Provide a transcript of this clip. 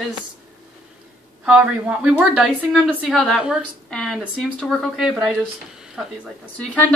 Is however you want. We were dicing them to see how that works, and it seems to work okay, but I just cut these like this. So you can